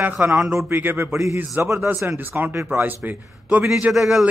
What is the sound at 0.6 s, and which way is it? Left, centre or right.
Speech, right.